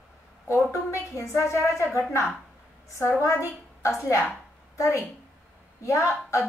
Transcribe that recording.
कौटुंबिक हिंसाचाराच्या घटना सर्वाधिक असल्या तरी या.